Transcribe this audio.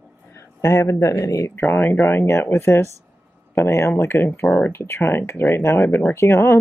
I haven't done any drawing yet with this, but I am looking forward to trying because right now I've been working on